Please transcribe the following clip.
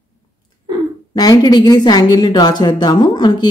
90 degrees యాంగిల్ని draw చేద్దాము. మనకి.